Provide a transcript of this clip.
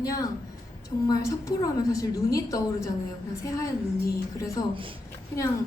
그냥 정말 삿포로 하면 사실 눈이 떠오르잖아요. 그냥 새하얀 눈이. 그래서 그냥.